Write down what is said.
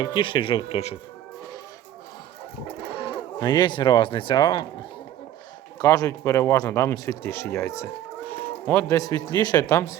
Жовтіший жовточок. Ну, є різниця, а кажуть, переважно там світліші яйця. От де світліше, там.